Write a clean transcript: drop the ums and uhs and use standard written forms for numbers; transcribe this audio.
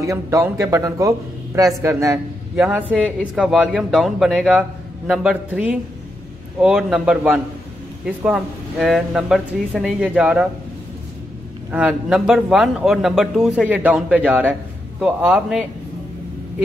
Volume down के button को press करना है। यहाँ से इसका वॉल्यूम डाउन बनेगा नंबर 3 और नंबर 1। इसको हम नंबर 3 से नहीं ये जा रहा, हाँ नंबर 1 और नंबर 2 से ये डाउन पे जा रहा है। तो आपने।